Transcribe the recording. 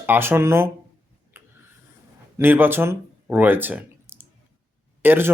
আসন্ন নির্বাচন রয়েছে। এর।